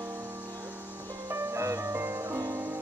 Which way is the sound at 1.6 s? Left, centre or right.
Right.